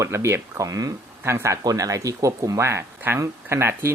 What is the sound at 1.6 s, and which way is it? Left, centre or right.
Speech, right.